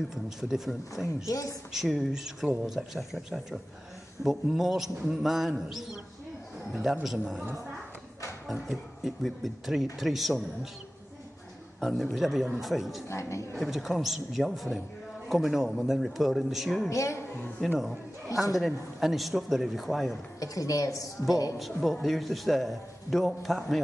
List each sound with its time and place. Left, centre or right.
0.1 s a man's voice: centre
1.0 s a woman's voice: left
1.7 s a man's voice: centre
4.2 s a man's voice: centre
8.5 s a man's voice: centre
11.8 s a man's voice: centre
13.1 s a woman's voice: left
13.6 s a man's voice: centre
16.9 s a woman's voice: left
17.7 s a man's voice: centre
20.3 s a woman's voice: left
21.5 s a man's voice: centre